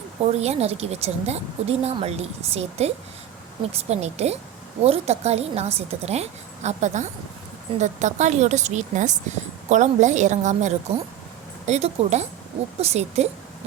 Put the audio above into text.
பொடியாக நறுக்கி வச்சுருந்த புதினா மல்லி சேர்த்து மிக்ஸ் பண்ணிவிட்டு ஒரு தக்காளி நான் சேர்த்துக்கிறேன். அப்போ தான் இந்த தக்காளியோட ஸ்வீட்னஸ் குழம்புல இறங்காமல் இருக்கும். இது கூட உப்பு சேர்த்து.